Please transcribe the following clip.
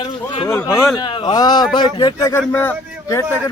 ફૂલ ફૂલ. હા ભાઈ, કેટેગરીમાં.